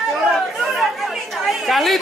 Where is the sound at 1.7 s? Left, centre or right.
Centre.